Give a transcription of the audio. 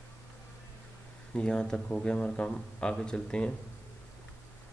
यहाँ तक हो गया हमारा काम, आगे चलते हैं।